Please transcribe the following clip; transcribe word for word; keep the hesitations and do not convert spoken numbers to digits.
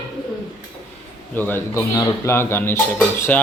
જો ગાઈસ, ઘઉંના રોટલા, ગાર્નિશ શાક.